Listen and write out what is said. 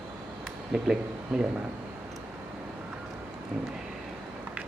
เล็กๆ ไม่ใหญ่มาก